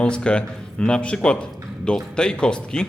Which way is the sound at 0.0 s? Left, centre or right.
Centre.